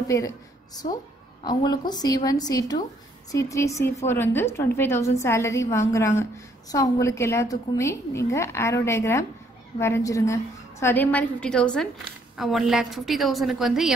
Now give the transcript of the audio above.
பேர். ஸோ அவங்களுக்கும் C1, C2, C3, C4 வந்து 25,000 சேலரி வாங்குறாங்க. ஸோ அவங்களுக்கு எல்லாத்துக்குமே நீங்கள் ஆரோ டயக்ராம் வரைஞ்சிருங்க. ஸோ அதே மாதிரி 50,000, 1 lakh, 50,000க்கு வந்து.